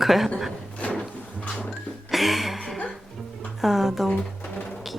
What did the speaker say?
거야. 아, 너무.